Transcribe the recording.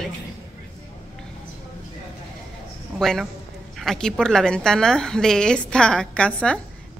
Bueno, aquí por la ventana de esta casa.